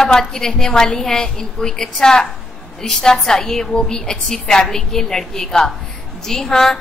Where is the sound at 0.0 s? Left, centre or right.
Centre.